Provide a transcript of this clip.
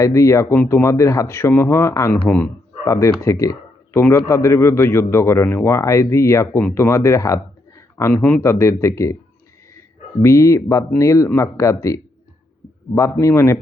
আইদিয়াকুম তোমাদের হাতসমূহ, আনহুম তাদের থেকে, তোমরা তাদের বিরুদ্ধে যুদ্ধ করনি। ওয়া আইদিয়াকুম তোমাদের হাত, আনহুম তাদের থেকে, বি বাতনিল মাক্কাতি, বাতনি মানে।